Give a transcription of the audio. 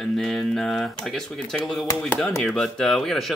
And then I guess we can take a look at what we've done here, but we got to shut